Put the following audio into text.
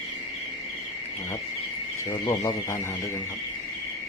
นะครับเชิญร่วมรับประทานอาหารด้วยกันครับ